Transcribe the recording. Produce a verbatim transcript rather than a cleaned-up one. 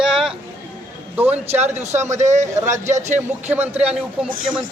या दोन चार दिवसामध्ये राज्याचे मुख्यमंत्री आणि उपमुख्यमंत्री.